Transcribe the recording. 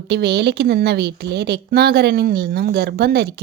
വേലയ്ക്ക് നിന്ന വീട്ടിലെ രത്നാകരനിൽ നിന്നും ഗർഭം ധരിക്കുന്നു.